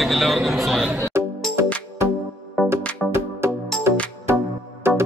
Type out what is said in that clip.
എല്ലാവർക്കും സ്വാഗതം.